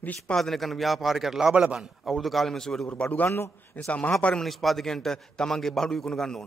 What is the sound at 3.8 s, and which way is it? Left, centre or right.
Speech, left.